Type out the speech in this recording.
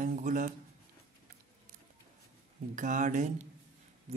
Angular garden.